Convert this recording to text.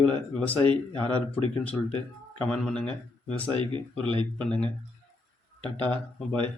விவசாயி யார் யார் பிடிக்குன்னு சொல்லிட்டு கமெண்ட் பண்ணுங்கள். விவசாயிக்கு ஒரு லைக் பண்ணுங்கள். டாட்டா, பாய்.